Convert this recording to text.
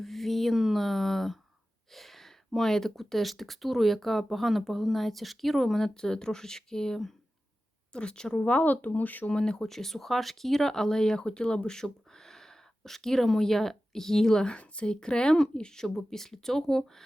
Він має таку теж текстуру, яка погано поглинається шкірою. Мене це трошечки розчарувало, тому що у мене хоч і суха шкіра, але я хотіла би, щоб шкіра моя їла цей крем, і щоб після цього